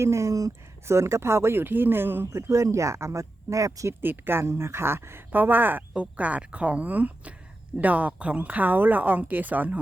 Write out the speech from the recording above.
หนึ่งสวนกะเพราก็อยู่ที่หนึ่งเพื่อนๆอย่าเอามาแนบชิดติดกันนะคะ เพราะว่าโอกาสของ ดอกของเขาละอองเกสรของ